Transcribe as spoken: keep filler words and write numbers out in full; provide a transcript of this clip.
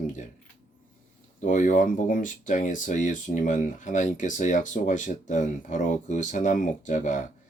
절. 또 요한복음 십 장에서 예수님은 하나님께서 약속하셨던 바로 그 선한 목자가